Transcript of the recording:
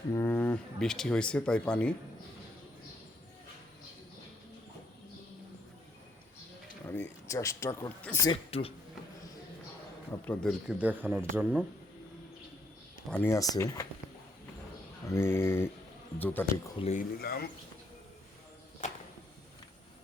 বৃষ্টি হয়েছে তাই পানি। আমি চেষ্টা করতেছি একটু আপনাদেরকে দেখানোর জন্য। পানি আছে, আমি জুতাটি খুলেই নিলাম।